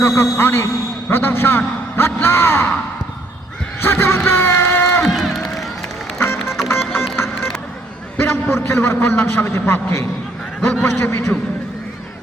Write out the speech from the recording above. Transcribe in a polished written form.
রক্ষক অনেক প্রথম শট কাটলা বিরামপুর খেলোয়াড় কল্যাণ সমিতির পক্ষে গোলপোস্টে মিঠু।